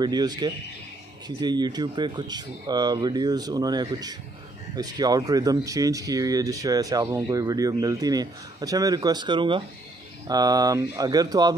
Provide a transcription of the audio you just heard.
Videos के, क्योंकि YouTube पे कुछ वीडियोस उन्होंने कुछ इसकी एल्गोरिदम चेंज की हुई है, जिसकी वजह से आप लोगों को ये वीडियो मिलती नहीं है। अच्छा, मैं रिक्वेस्ट करूँगा, अगर तो आप